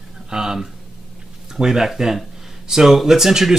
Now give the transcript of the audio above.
way back then. So let's introduce